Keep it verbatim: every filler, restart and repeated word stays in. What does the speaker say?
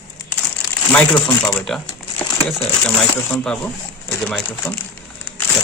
Microphone পাবো এটা, ঠিক আছে? একটা মাইক্রোফোন পাবো, এই যে মাইক্রোফোন। এটা।